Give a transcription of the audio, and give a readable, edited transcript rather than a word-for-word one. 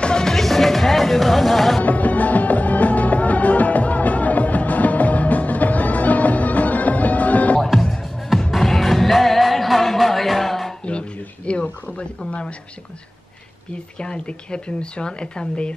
Bakış yeter bana. Eller havaya. Evet. Yok, onlar başka bir şey konuşuyor. Biz geldik. Hepimiz şu an Ethem'deyiz.